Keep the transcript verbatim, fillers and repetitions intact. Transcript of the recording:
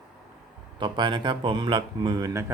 ต่อไปนะครับผมหลักหมื่นนะครับ